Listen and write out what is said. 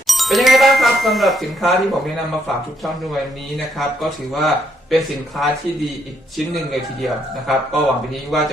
เป็นยังไงบ้างครับสำหรับสินค้าที่ผมได้นำมาฝากทุกท่านในวันนี้นะครับ ก็ถือว่าเป็นสินค้าที่ดีอีกชิ้นหนึ่งเลยทีเดียวนะครับ ก็หวังเป็นยิ่งว่าจะ